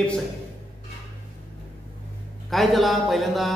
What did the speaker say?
आहे. काय त्याला पहिल्यांदा?